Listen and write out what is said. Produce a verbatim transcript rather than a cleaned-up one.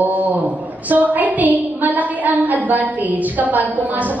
So, I think, malaki ang advantage kapag pumasok.